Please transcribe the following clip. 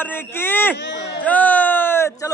की जय। चलो।